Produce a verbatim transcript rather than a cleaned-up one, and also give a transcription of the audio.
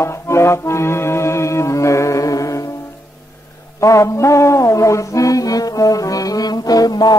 la tine. Am auzit cuvinte mari.